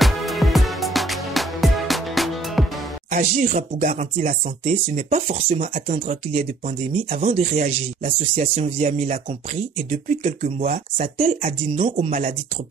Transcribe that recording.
Agir pour garantir la santé, ce n'est pas forcément attendre qu'il y ait de pandémie avant de réagir. L'association Viami l'a compris et depuis quelques mois, s'attelle à dire non aux maladies tropicales.